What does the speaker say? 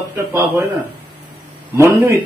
পাপ হয় না। মন্যু।